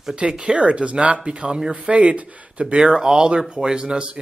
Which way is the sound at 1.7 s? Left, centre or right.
Right.